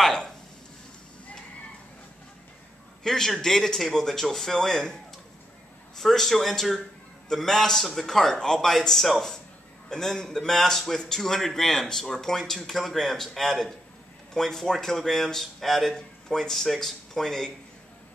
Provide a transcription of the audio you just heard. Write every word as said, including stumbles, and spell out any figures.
Here's your data table that you'll fill in. First, you'll enter the mass of the cart all by itself, and then the mass with two hundred grams or zero point two kilograms added, zero point four kilograms added, zero point six, zero point eight.